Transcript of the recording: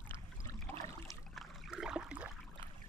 (no speech)